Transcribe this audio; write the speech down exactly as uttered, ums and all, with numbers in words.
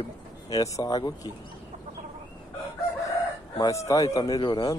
Essa água aqui. Mas tá aí, tá melhorando.